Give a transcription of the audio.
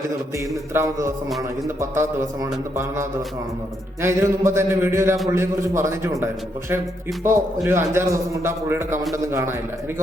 നിർത്തി, ഇന്ന് ഇത്രാമത്തെ ദിവസമാണ്, ഇന്ന് 10-ാമത്തെ ദിവസമാണ്, ഇന്ന് 11-ാമത്തെ ദിവസമാണെന്ന് പറഞ്ഞു. ഞാൻ ഇതിനു മുമ്പത്തെ എന്റെ വീഡിയോയിൽ ആ പുള്ളിയെ കുറിച്ച് പറഞ്ഞിട്ടുണ്ടായിരുന്നു. പക്ഷെ ഇപ്പോ ഒരു 5-6 ദിവസം കൊണ്ട് ആ പുള്ളിയുടെ കമന്റ് ഒന്നും കാണാനില്ല. എനിക്ക്.